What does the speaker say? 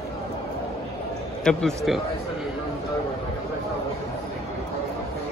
Apple Store.